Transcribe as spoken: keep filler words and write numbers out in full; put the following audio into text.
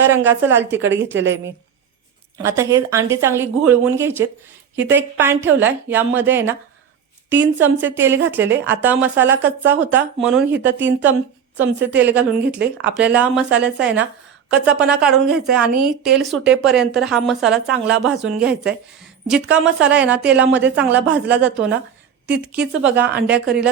रंगाचं लाल तिखट घेतलेलं आहे मी. आता हे अंडी चांगली घोळवून घ्यायचेत. इथं एक पॅन ठेवलाय, यामध्ये आहे ना तीन चमचे तेल घातलेले. आता मसाला कच्चा होता म्हणून इथं तीन चम चमचे तेल घालून घेतले. आपल्याला मसाल्याचा आहे ना कच्चापणा काढून घ्यायचा आहे आणि तेल सुटेपर्यंत हा मसाला चांगला भाजून घ्यायचा आहे. जितका मसाला आहे ना तेलामध्ये चांगला भाजला जातो ना तितकीच बघा अंड्या करीला.